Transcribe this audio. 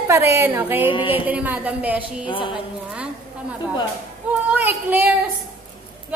Pa rin, okay? Bigay ito ni Madam Beshi sa kanya. Tama ba? Ito ba? Oo, eclairs.